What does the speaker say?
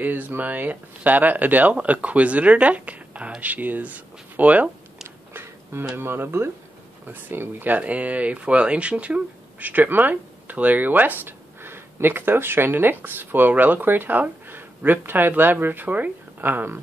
Is my Thada Adel Acquisitor deck. She is foil. My mono blue. Let's see, we got a foil Ancient Tomb, Strip Mine, Tolaria West, Nykthos, Shrine to Nyx, foil Reliquary Tower, Riptide Laboratory,